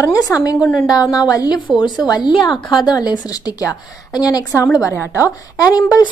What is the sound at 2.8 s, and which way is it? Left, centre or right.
A woman's voice, left.